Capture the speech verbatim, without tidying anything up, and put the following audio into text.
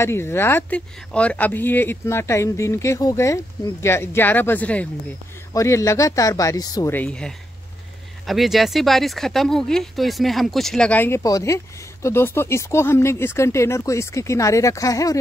सारी रात, और अभी ये इतना टाइम दिन के हो गए, ग्यारह बज रहे होंगे और ये लगातार बारिश हो रही है। अब ये जैसी बारिश ख़त्म होगी तो इसमें हम कुछ लगाएंगे पौधे। तो दोस्तों इसको हमने इस कंटेनर को इसके किनारे रखा है और।